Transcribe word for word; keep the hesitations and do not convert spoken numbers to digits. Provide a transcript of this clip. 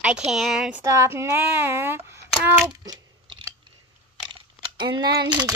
I can't stop now. And then he